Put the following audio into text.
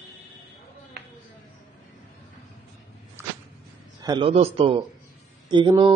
Hello दोस्तों, इग्नू।